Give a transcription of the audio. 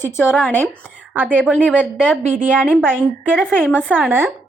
ചോറാണ്. അതേപോലെ ഇവരുടെ ബിരിയാണിയും ഭയങ്കര ഫേമസ് ആണ്.